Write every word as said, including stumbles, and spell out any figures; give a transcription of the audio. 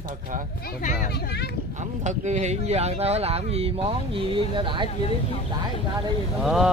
Thật hả? Đúng rồi. Ẩm thực thì hiện giờ người ta phải làm cái gì, món gì người ta đãi chia đi tiếp đãi người ta đi. Ờ.